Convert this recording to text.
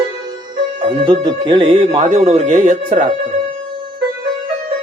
ಅಂದದ್ದು ಕೇಳಿ ಮಹಾದೇವನವರಿಗೆ ಎಚ್ಚರ ಆಗ್ತದೆ.